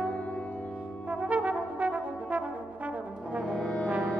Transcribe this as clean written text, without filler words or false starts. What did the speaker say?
(no speech)